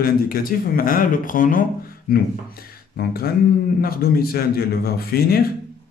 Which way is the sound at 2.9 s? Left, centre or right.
Left.